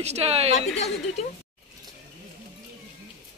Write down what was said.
Style. বাটি দাও তো দুটো।